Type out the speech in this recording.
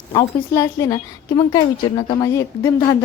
ऑफिसला असले ना की मग काय विचारू नका, माझी एकदम धांदल.